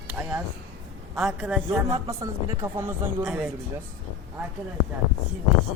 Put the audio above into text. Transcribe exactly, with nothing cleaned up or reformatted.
Ayaz. Arkadaşlar Yorum atmasanız bile kafamızdan yorum Evet. uyduracağız. Arkadaşlar, şimdi.